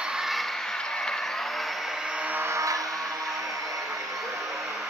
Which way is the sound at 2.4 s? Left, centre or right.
Right.